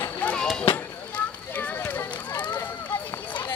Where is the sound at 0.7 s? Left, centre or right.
Left.